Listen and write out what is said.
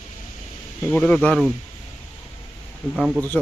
ওটা তো দারুণ। দাম কত?